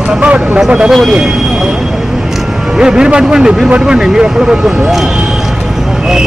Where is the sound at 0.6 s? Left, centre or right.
Centre.